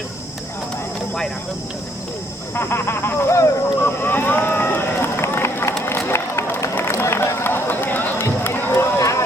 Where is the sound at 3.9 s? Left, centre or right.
Left.